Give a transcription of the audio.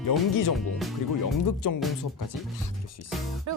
연기 전공 그리고 연극 전공 수업까지 다 들을 수 있습니다. 그리고